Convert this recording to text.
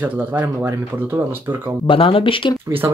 Tada atvarėm, nuvarėm į parduotuvę, nusipirkom banano biškį. Visą.